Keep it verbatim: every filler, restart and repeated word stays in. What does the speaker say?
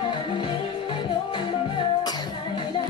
Ningning ng iyong mga.